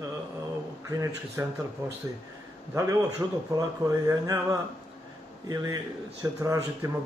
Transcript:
Klinički centar postoji. Da li ovo čudo polako jenjava ili će tražiti